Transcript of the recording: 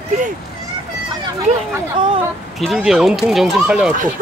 비둘기에 온통 정신 팔려갖고.